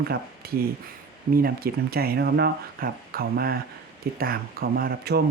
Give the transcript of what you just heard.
ครับที่มีน้ำจิตน้ำใจนะครับเนาะครับเข้ามาติดตามเข้ามารับชม